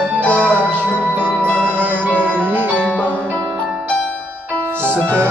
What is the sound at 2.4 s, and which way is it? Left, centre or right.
Music, right.